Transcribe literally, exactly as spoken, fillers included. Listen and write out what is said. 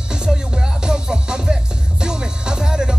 To show you where I come from, I'm vexed, fuming. I've had it up.